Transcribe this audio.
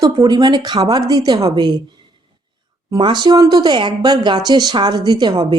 পরিমাণে খাবার দিতে হবে। মাসে অন্তত একবার গাছে সার দিতে হবে।